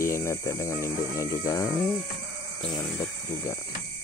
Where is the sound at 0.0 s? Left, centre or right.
Centre.